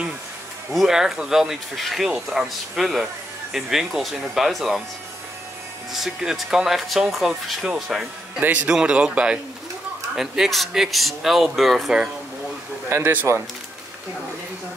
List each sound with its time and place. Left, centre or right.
0.7 s speech: centre
5.9 s speech: centre
8.4 s speech: right; by 12.0 s centre
12.9 s speech: right